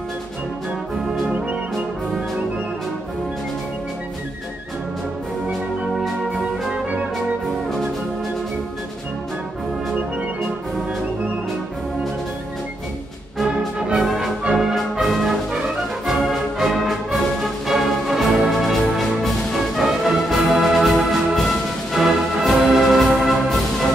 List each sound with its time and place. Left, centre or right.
6.7 s music: centre
13.4 s music: centre
14.0 s brass instrument: centre
16.1 s music: centre